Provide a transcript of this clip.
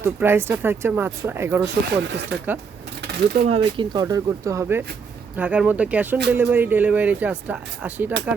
তো প্রাইসটা থাকছে মাত্র 1150 টাকা। দ্রুতভাবে কিন্তু অর্ডার করতে হবে। ঢাকার মধ্যে cash on delivery, delivery চার্জটা 80 টাকা।